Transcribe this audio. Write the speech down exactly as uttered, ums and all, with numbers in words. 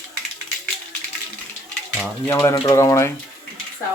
ആ, ഇനി നമ്മൾ എന്നിട്ട് കൊടുക്കാൻ പോണേ?